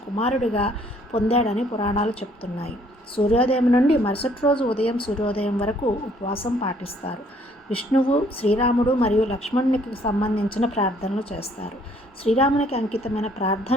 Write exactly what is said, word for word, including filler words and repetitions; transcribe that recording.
కుమారుడిగా పొందాడని పురాణాలు చెప్తున్నాయి. సూర్యోదయం నుండి మరుసటి రోజు ఉదయం సూర్యోదయం వరకు ఉపవాసం పాటిస్తారు. విష్ణువు, శ్రీరాముడు మరియు లక్ష్మణునికి సంబంధించిన ప్రార్థనలు చేస్తారు. శ్రీరామునికి అంకితమైన ప్రార్థన.